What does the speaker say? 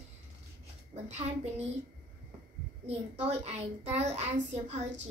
បន្ថែមពីនេះនាងតូចឯងត្រូវអានសៀវភៅ។